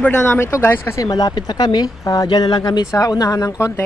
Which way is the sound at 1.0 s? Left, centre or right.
Left.